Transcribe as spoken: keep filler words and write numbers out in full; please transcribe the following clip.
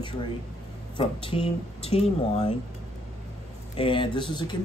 From Team Teamline, and this is a